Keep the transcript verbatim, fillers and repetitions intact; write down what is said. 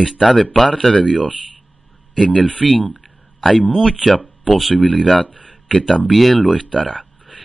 Está de parte de Dios, en el fin hay mucha posibilidad que también lo estará.